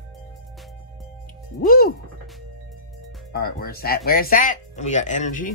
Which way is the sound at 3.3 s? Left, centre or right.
Centre.